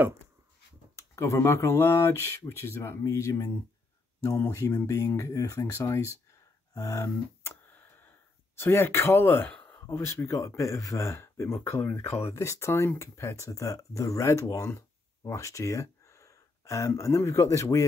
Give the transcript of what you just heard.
Go for a Makron large, which is about medium in normal human being earthling size. So yeah, collar. Obviously we've got a bit more colour in the collar this time compared to the red one last year. And then we've got this weird